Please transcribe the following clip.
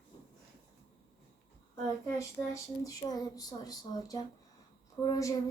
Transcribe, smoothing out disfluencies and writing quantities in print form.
Arkadaşlar, şimdi şöyle bir soru soracağım. Projemiz